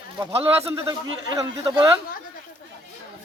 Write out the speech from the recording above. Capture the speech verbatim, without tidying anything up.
ভালো রেশন দিতে এখানে দিতে বলেন।